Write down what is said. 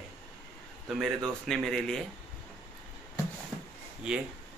तो मेरे दोस्त ने मेरे लिए ये।